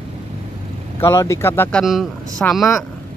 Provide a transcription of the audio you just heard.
Kalau dikatakan sama,